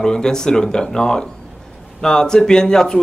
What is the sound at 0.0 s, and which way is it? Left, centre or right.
A man's voice, centre.